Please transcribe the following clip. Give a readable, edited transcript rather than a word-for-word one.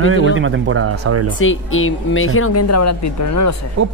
Última temporada, sabelo. Sí, y me dijeron que entra Brad Pitt, pero no lo sé.